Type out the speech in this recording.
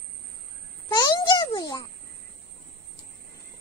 ഭയങ്കര പുളിയാ.